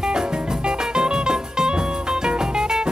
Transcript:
(no speech)